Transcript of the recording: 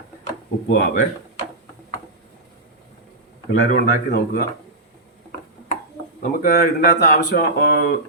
ഉപ്പുമാവ്. എല്ലാവരും ഉണ്ടാക്കി നോക്കുക. നമുക്ക് ഇതിന്റെ അകത്ത് ആവശ്യം.